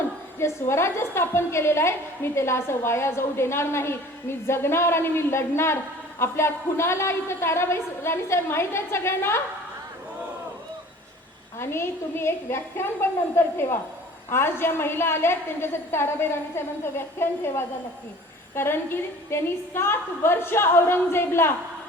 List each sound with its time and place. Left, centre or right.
0.3 s a woman's voice: left
11.6 s a woman's voice: left